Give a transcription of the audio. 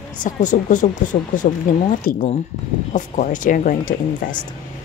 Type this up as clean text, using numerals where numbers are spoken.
Sa kusog, kusog, kusog, kusog nimo nga tigom, of course, you're going to invest.